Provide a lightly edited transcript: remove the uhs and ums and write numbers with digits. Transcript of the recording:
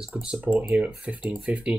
There's good support here at 1550.